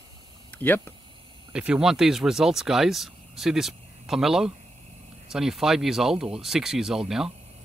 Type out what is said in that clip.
Yep, if you want these results, guys, see this pomelo? It's only 5 years old or 6 years old now.